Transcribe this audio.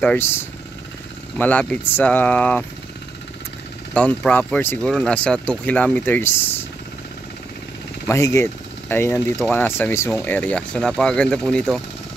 Hectares. Malapit sa town proper, siguro nasa 2 kilometers mahigit ay nandito ka na sa mismong area. So napakaganda po nito.